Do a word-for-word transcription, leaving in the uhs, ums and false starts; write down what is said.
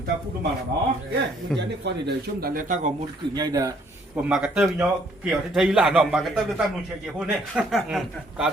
ตาพูดมาแล้วเนาะเอ๊ะมันจะนี่คนเดี๋ยวช่วงนั้นเลยตาก็มุดคือไงเด้อผมมากระเติ้งเนาะเกี่ยวที่ไทยล่ะเนาะมากระเติ้งก็ตั้งนุ่นเชียร์เจียวเนี่ย ตา。